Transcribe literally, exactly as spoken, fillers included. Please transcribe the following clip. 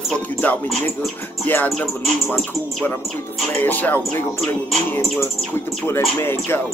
Fuck you doubt me, nigga. Yeah, I never lose my cool, but I'm quick to flash out. Nigga play with me and we're quick to pull that man out.